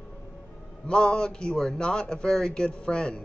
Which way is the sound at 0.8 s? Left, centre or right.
Centre.